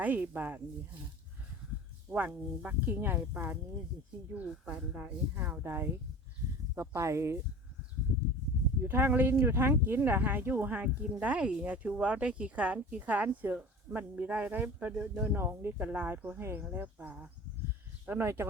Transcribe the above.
บาดนี้ค่ะ หวังบักขี้ใหญ่ปานนี้สิอยู่ปานใด หาวใด ก็ไป อยู่ทางลิ้นอยู่ทางกินน่ะ หาอยู่หากินได้ อย่าชูเว้าได้ขี้คร้าน ขี้คร้านเสือ มันมีได้ได้ ประเดี๋ยวน้องนี่ก็หลายพอแห้งแล้วปลา แล้วหน่อยจัง